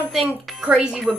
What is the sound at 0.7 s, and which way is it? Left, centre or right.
Speech, right.